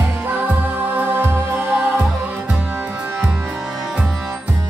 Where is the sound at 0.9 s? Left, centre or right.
Right.